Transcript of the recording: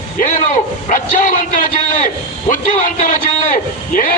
ಏನು ಪ್ರಜ್ಞಾವಂತರ ಜಿಲ್ಲೆ, ಬುದ್ಧಿವಂತರ ಜಿಲ್ಲೆ.